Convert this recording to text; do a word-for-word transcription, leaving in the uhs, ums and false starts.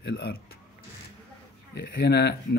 الأرض. هنا.